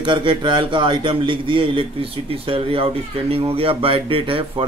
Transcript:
करके ट्रायल का आइटम लिख दिए, electricity salary outstanding हो गया, बैड डेट है।